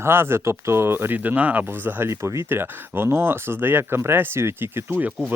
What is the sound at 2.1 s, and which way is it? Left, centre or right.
Speech, right.